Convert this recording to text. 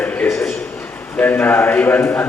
Cases. Then even.